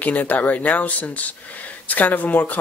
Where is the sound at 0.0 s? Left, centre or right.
Left.